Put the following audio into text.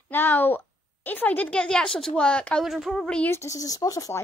Now, if I did get the App Store to work, I would have probably used this as a Spotify.